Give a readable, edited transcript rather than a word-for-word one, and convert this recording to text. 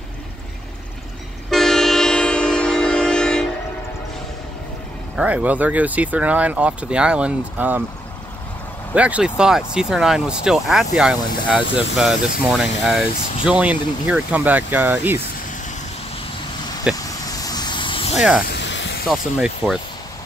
All right, well, there goes C39 off to the island. We actually thought C39 was still at the island as of this morning, as Julian didn't hear it come back east. Oh yeah, it's also May 4th.